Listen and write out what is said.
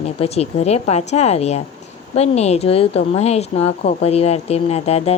અને પછી ઘરે પાછા આવ્યા. બંનેએ જોયું તો મહેશનો આખો પરિવાર તેમના દાદા.